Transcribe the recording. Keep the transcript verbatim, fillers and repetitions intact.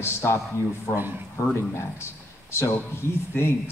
Stop you from hurting Max. So he thinks.